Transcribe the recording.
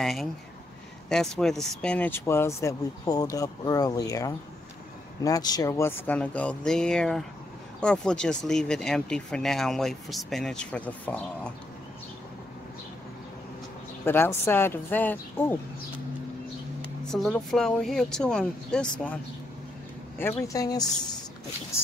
That's where the spinach was that we pulled up earlier. Not sure what's going to go there, or if we'll just leave it empty for now and wait for spinach for the fall. But outside of that, oh, it's a little flower here too on this one. Everything is